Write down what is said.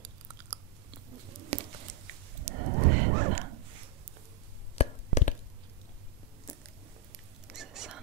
63.